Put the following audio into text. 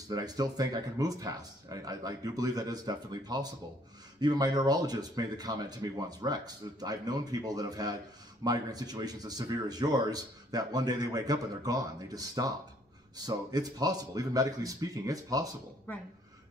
That I still think I can move past. I do believe that is definitely possible. Even my neurologist made the comment to me once, Rexx, that I've known people that have had migraine situations as severe as yours, that one day they wake up and they're gone. They just stop. So it's possible. Even medically speaking, it's possible. Right.